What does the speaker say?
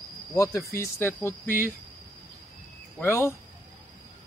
What a feast that would be. Well,